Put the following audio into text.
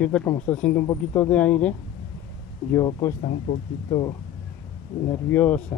Ahorita como está haciendo un poquito de aire, Yoko está un poquito nerviosa.